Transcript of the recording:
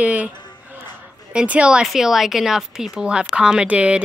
Until I feel like enough people have commented.